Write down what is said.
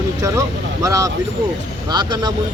ఇచ్చారో మరి ఆ పిలుపు రాకన్నా ముందు.